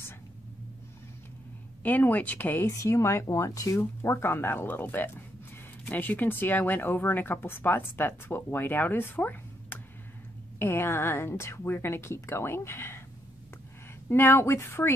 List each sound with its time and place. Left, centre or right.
1.8 s speech: left
2.7 s speech: left
4.0 s speech: left
10.6 s speech: left
14.0 s speech: left